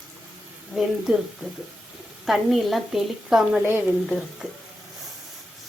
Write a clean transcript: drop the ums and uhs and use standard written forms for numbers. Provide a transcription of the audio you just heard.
வெந்திருக்குது. தண்ணியெல்லாம் தெளிக்காமலே வெந்திருக்கு.